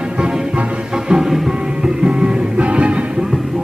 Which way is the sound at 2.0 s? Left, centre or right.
Right.